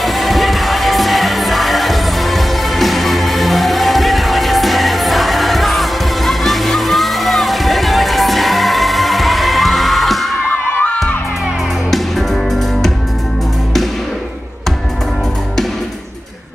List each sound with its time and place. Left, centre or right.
0.0 s music: centre
10.5 s crowd: left